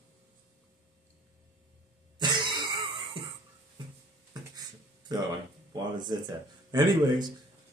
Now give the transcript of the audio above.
Going, what is it? Anyways.